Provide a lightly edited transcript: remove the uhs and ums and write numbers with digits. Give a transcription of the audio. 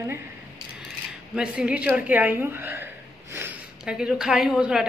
मैं सीढ़ी चढ़ के आई हूँ ताकि जो खाई हूँ वो थोड़ा।